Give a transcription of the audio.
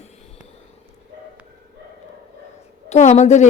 তো আমাদের।